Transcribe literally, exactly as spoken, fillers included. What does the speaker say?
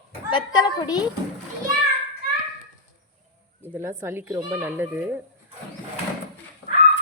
வெத்தலை கொடி. இதெல்லாம் சளிக்கு ரொம்ப நல்லது.